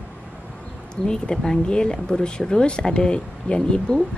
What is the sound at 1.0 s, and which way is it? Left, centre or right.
Speech, centre.